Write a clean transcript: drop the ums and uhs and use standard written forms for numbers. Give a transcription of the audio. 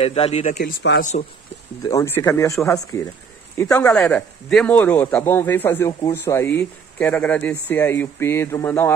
Dali daquele espaço onde fica a minha churrasqueira. Então, galera, demorou, tá bom? Vem fazer o curso aí. Quero agradecer aí o Pedro, mandar um